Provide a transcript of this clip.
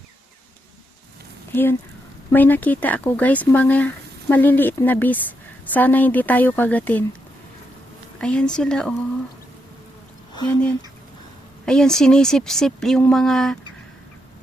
Ayun, may nakita ako guys, mga maliliit na bees. Sana hindi tayo kagatin. Ayan sila oh. Yan, yan. Ayan, sinisip-sip yung mga.